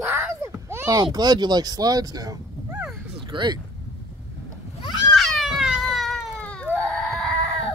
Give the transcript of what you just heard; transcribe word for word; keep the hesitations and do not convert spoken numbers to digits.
Oh, I'm glad you like slides now. This is great.